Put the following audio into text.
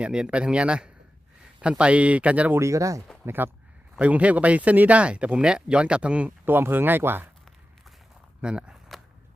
เนี่ยไปทางเนี้ยนะ ท่านไปกาญจนบุรีก็ได้นะครับ ไปกรุงเทพก็ไปเส้นนี้ได้ แต่ผมแนะย้อนกลับทางตัวอำเภอง่ายกว่า นั่นแหะ